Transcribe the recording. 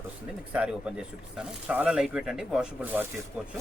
వస్తుంది. మీకు శారీ ఓపెన్ చేసి చూపిస్తాను. చాలా లైట్ వెయిట్ అండి, వాషబుల్, వాష్ చేసుకోవచ్చు.